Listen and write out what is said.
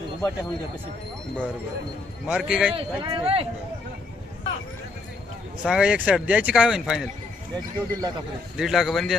उभा टाकून द्या कसे. बरं बरं मार्के काय सांगा? 1.60 द्यायची, काय होईल फायनल? द्यायची देऊ 1.5 लाखापर्यंत. 1.5 लाखापर्यंत.